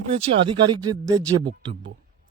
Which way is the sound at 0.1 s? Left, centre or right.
Centre.